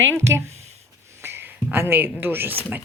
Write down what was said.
Вони дуже смачні.